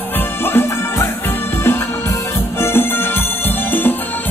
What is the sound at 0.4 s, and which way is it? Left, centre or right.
Music, left.